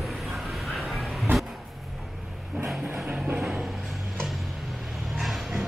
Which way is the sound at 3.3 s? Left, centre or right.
Centre.